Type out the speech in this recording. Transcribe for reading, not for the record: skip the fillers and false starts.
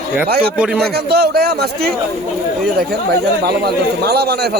এত পরিমাণ। দেখেন তো ওটা মাছটি, এই যে দেখেন ভাইজান ভালো মাছ ধরছে, মালা বানায়।